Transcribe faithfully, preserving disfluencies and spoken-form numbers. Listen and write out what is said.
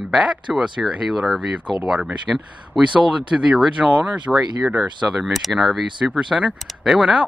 Back to us here at Haylett R V of Coldwater, Michigan. We sold it to the original owners right here at our Southern Michigan R V Supercenter. They went out.